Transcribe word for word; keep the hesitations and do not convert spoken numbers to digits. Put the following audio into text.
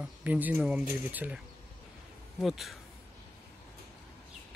бензиновом двигателе. Вот.